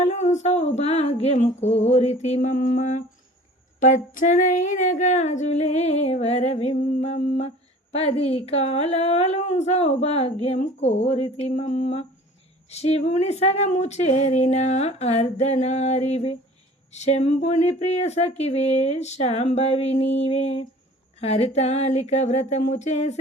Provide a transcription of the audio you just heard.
సౌభాగ్యం కోరితిమమ్మ. పచ్చనైన గాజులే వరవిమ్మమ్మ, 10 కాలాలు సౌభాగ్యం కోరితిమమ్మ. శివుని సగము చేరిన అర్ధనారివే, శంభుని ప్రియ సఖివే శాంభవి నీవే. హరితాళిక వ్రతము చేసే.